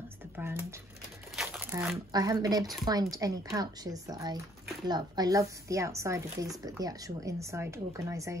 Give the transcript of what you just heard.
That's the brand. I haven't been able to find any pouches that I love. I love the outside of these, but the actual inside organisation.